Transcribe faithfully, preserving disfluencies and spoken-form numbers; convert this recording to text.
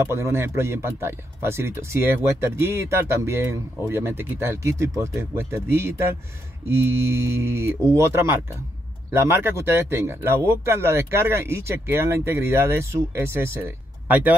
A poner un ejemplo allí en pantalla, facilito. Si es Western Digital, también obviamente quitas el Kisto y pones Western Digital y u otra marca. La marca que ustedes tengan, la buscan, la descargan y chequean la integridad de su S S D. Ahí te va.